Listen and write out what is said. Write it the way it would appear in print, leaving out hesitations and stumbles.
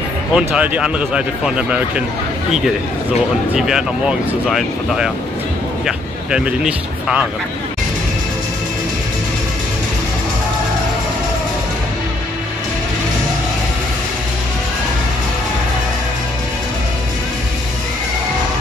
Und halt die andere Seite von American Eagle. So, und die werden am Morgen zu sein. Von daher, ja, werden wir die nicht fahren.